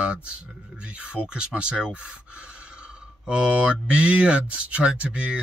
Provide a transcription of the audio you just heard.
And refocus myself on me and trying to be